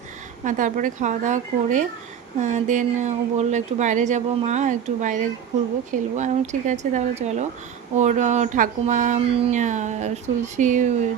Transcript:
আর তারপরে খাওয়া দাওয়া করে দেন ও বললো একটু বাইরে যাব মা, একটু বাইরে ঘুরবো খেলবো। আমি ঠিক আছে তাহলে চলো। ওর ঠাকুমা তুলসী।